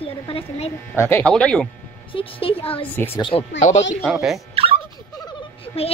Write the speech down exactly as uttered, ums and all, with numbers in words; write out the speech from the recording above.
Okay, how old are you? Six years old. Six years old. How about you? Oh, okay. My.